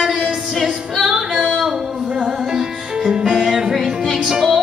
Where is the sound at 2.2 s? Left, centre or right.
Right.